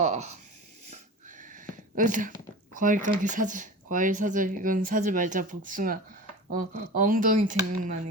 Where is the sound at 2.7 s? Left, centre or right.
Right.